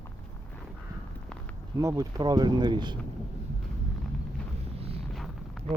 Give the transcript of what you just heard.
Мабуть, правильне рішення.